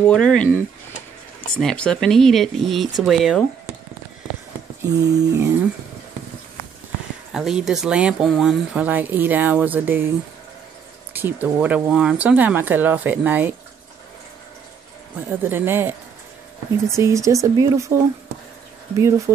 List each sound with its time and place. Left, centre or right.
0.0 s speech: centre
4.8 s speech: centre
7.3 s speech: centre
11.1 s speech: centre
15.4 s speech: centre